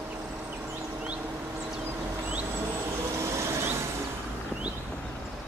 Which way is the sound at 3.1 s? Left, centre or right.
Right.